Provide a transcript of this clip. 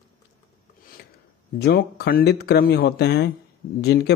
जोंक खंडित कृमि होते हैं जिनके।